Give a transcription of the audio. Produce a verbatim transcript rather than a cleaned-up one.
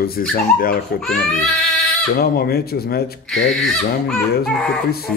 Os exames dela que eu tenho ali. Porque normalmente os médicos pedem exame mesmo que precisa.